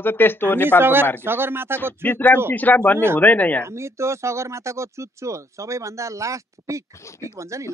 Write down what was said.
त्यस्तो हो नेपालको मार्केट। सगरमाथाको विश्राम तिश्राम भन्ने हुँदैन यहाँ। हामी त्यो सगरमाथाको चुच्चो सबैभन्दा last pick pick भन्छ नि।